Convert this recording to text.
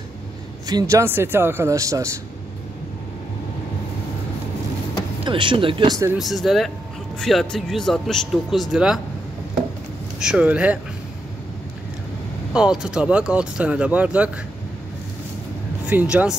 Fincan seti arkadaşlar. Evet, şunu da göstereyim sizlere. Fiyatı 169 lira. Şöyle 6 tabak, 6 tane de bardak fincan.